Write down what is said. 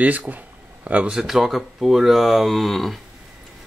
Disco, você troca por.